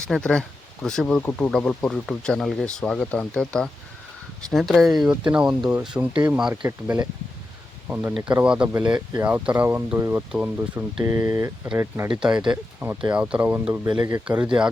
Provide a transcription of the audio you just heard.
ಸ್ನೇಹಿತರೆ, ಕೃಷಿ ಬದುಕು 244 ಯೂಟ್ಯೂಬ್ ಚಾನಲ್ಗೆ ಸ್ವಾಗತ ಅಂತ ಹೇಳ್ತಾ, ಸ್ನೇಹಿತರೆ, ಇವತ್ತಿನ ಒಂದು ಶುಂಠಿ ಮಾರ್ಕೆಟ್ ಬೆಲೆ, ಒಂದು ನಿಖರವಾದ ಬೆಲೆ ಯಾವ ಥರ ಒಂದು ಇವತ್ತು ಒಂದು ಶುಂಠಿ ರೇಟ್ ನಡೀತಾ ಇದೆ ಮತ್ತು ಯಾವ ಥರ ಒಂದು ಬೆಲೆಗೆ ಖರೀದಿ.